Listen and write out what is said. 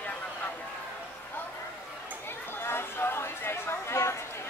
Ja.